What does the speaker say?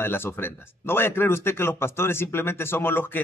De las ofrendas. No vaya a creer usted que los pastores simplemente somos los que